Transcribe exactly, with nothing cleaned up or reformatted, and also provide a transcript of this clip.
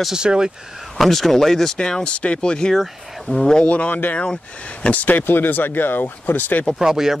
Necessarily. I'm just gonna lay this down, staple it here, roll it on down, and staple it as I go. Put a staple probably every